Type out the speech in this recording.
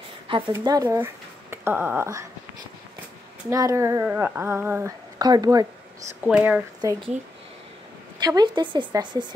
Have another cardboard square thingy. Tell me if this is necessary.